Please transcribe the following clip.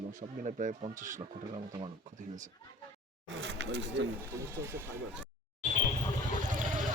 সব মিলে প্রায় 50 লক্ষ টাকার মতো আমার ক্ষতি হয়েছে।